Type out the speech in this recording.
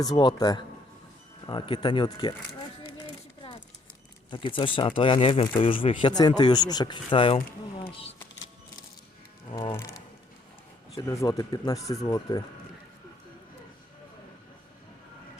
Złote. Takie taniutkie. Właśnie nie wiem, czy prawda. Takie coś, a to ja nie wiem, to już wy. Hiacynty już przekwitają. No właśnie. O. 7 zł, 15 zł.